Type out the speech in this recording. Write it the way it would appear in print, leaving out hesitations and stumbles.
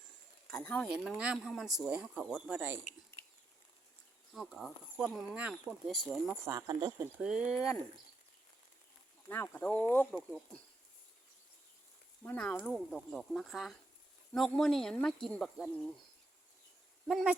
คันเฮาเห็นมันงามเฮามันสวยเฮาก็อดบ่ได้ เฮาก็เอาความงามๆความสวยๆมาฝากกันเด้อเพื่อนๆ มะนาวกระดกดกดก มะนาวลูกดกๆนะคะ นกมื้อนี้มันมากินบักอัน มันมา